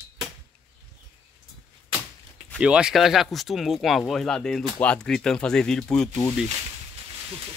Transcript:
Eu acho que ela já acostumou com a voz lá dentro do quarto, gritando fazer vídeo pro YouTube.